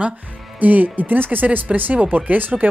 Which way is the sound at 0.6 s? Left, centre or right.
Right.